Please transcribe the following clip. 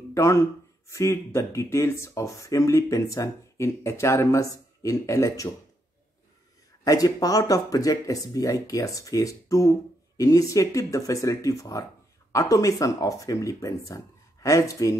Turn feed the details of family pension in HRMS in LHO. As a part of Project SBI Cares Phase 2 initiative, the facility for automation of family pension has been